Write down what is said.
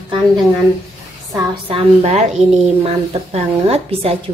Makan dengan saus sambal ini mantep banget, bisa juga.